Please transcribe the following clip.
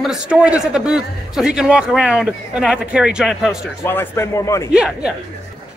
I'm going to store this at the booth so he can walk around and not have to carry giant posters. While I spend more money. Yeah.